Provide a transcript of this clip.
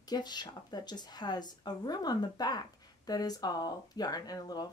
gift shop that just has a room on the back that is all yarn and a little